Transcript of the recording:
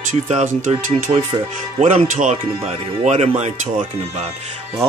2013 Toy Fair. What I'm talking about here, what am I talking about? Well,